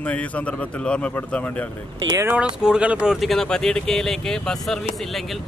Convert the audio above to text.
ഈ സന്ദർഭത്തിൽ ഓർമ്മപ്പെടുത്താൻ വേണ്ടി ആഗ്രഹിക്കുന്നു. 7ഓളം സ്കൂളുകൾ പ്രവർത്തിക്കുന്ന ബദിയടുക്കയിലേക്ക് ബസ് സർവീസ് ഇല്ലെങ്കിൽ